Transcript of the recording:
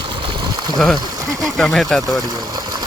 ટમેટા તોડી.